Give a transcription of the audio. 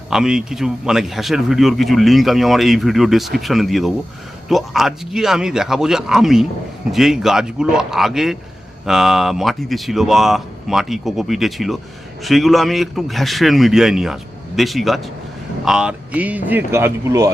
আমি কিছু মানে ঘ্যাসের ভিডিওর কিছু লিঙ্ক আমি আমার এই ভিডিও ডেসক্রিপশানে দিয়ে দেবো। তো আজকে আমি দেখাবো যে আমি যেই গাছগুলো আগে মাটিতে ছিল বা মাটি কোকোপিটে ছিল, সেইগুলো আমি একটু ঘ্যাসের মিডিয়ায় নিয়ে আসবো, দেশি গাছ। আর এই যে গাছগুলো